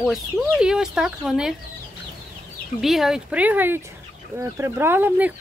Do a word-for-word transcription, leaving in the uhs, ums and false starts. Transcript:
Ось, ну і ось так вони бігають, пригають. Прибрала в них.